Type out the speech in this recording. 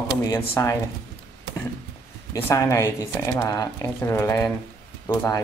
Có biến size này. Biến size này thì sẽ là strlen độ dài.